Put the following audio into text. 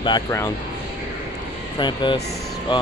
Background. Krampus.